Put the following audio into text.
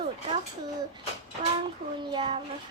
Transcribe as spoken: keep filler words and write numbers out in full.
สูตรก็คือกว้างคูณยาวนะคะ